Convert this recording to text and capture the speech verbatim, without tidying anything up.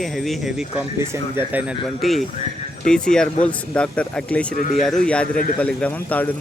Heavy heavy competition జత అయినటువంటి TCR bulls doctor Akhilesh Reddy గారు, యాదిరెడ్డిపల్లి గ్రామం, తాడూరు.